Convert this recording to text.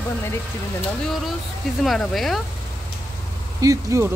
Arabanın elektriğinden alıyoruz. Bizim arabaya yüklüyoruz.